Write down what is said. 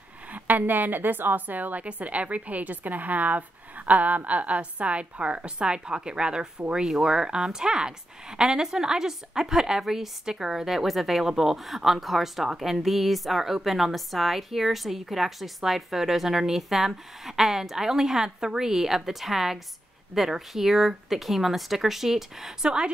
And then this also, like I said, every page is going to have a side pocket rather, for your tags. And in this one, I put every sticker that was available on cardstock, and these are open on the side here, so you could actually slide photos underneath them. And I only had 3 of the tags that are here that came on the sticker sheet. So I